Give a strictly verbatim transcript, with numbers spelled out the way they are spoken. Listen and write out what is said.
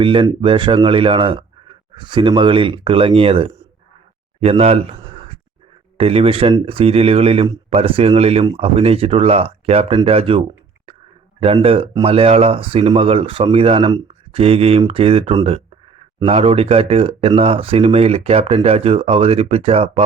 Villain വേഷങ്ങളിലാണ് സിനിമകളിൽ തിളങ്ങിയത്. എന്നാൽ television സീരിയലുകളിലും പരസ്യങ്ങളിലും അഭിനയിച്ചിട്ടുള്ള captain Raju രണ്ട് മലയാള സിനിമകൾ സംവിധാനം ചെയ്യുകയും ചെയ്തിട്ടുണ്ട്. നാടോടിക്കാറ്റ് എന്ന സിനിമയിൽ ക്യാപ്റ്റൻ രാജു അവതരിപ്പിച്ച.